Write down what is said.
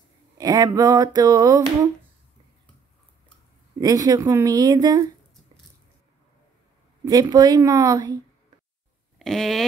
É, bota ovo, deixa comida, depois morre. É.